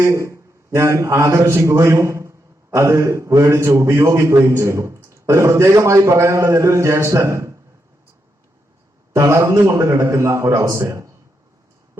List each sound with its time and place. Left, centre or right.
0.0 s a man's voice: right
9.1 s a man's voice: right